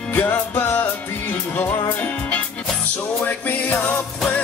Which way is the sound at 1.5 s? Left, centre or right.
Left.